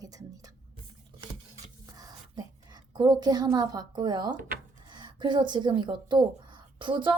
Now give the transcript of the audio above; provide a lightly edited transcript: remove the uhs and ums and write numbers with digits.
듭니다. 네, 그렇게 하나 봤고요. 그래서 지금 이것도 부정.